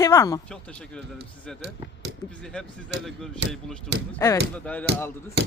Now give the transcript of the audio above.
Şey var mı? Çok teşekkür ederim size de. Bizi hep sizlerle buluşturdunuz. Evet. Burada daire aldınız.